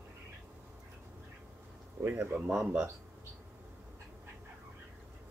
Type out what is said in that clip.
We have a mamba.